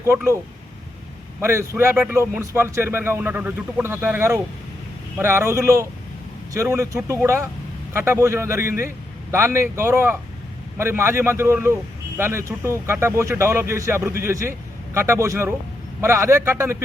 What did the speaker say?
కోట్లు మరి సూర్యాపేటలో మున్సిపల్ చైర్మన్గా ఉన్నటువంటి జుట్టుకుంట సత్యనారాయణ గారు మరి ఆ రోజుల్లో చెరువుని చుట్టూ కూడా కట్టబోసడం జరిగింది. దాన్ని గౌరవ మరి మాజీ మంత్రివర్యులు దాన్ని చుట్టూ కట్టబోసి డెవలప్ చేసి అభివృద్ధి చేసి కట్టబోసినారు. మరి అదే కట్టని.